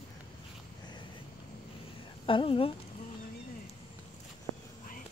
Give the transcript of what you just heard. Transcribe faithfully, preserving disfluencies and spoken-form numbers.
I don't know. I don't know either. What?